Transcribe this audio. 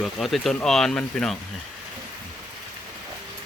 เอาแต่ต้นอ่อนมันพี่น้อง.